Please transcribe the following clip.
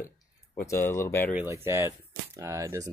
With a little battery like that, it doesn't.